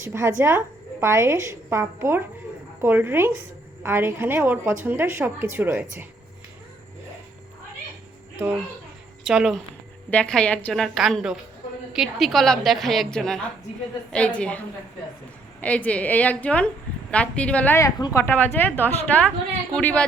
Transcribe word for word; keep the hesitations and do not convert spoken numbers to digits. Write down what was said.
ভাজা, পায়েস, পাঁপড়, cold drinks, আর এখানে ওর পছন্দের সব কিছু রয়েছে। তো চলো দেখাই একজনের কাণ্ড, কীর্তিকলাপ দেখাই একজনের। এই যে এই যে এই একজন রাত্রির বেলায়, এখন কটা বাজে? দশটা কুড়ি বাজে।